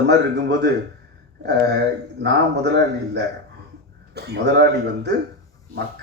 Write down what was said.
மாதிரி இருக்கும்போது நான் முதலாளி இல்லை, முதலாளி வந்து மக்கள்.